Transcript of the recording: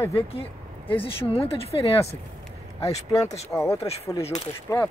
Vai ver que existe muita diferença. As plantas, ó, outras folhas de outras plantas.